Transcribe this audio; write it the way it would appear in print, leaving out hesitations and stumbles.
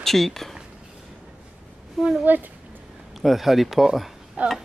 Cheap. I wonder what. That's Harry Potter. Oh.